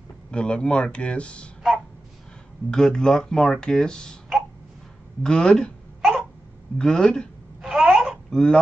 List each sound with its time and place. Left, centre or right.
0.3 s speech: centre
2.7 s speech: centre
5.2 s hiccup: centre
6.8 s speech: centre
7.6 s wail: centre